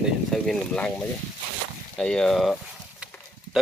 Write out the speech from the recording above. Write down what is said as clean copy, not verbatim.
ដូចមិនសូវមានកម្លាំងមិនទេហើយ។